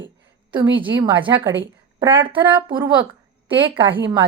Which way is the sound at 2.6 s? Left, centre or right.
Centre.